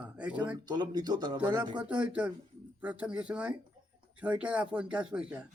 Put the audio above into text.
এই সময় তলব নিত তারা? তলব কত হইতো প্রথম যে সময় 6 টাকা 50 পয়সা।